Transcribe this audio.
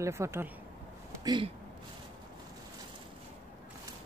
পটল।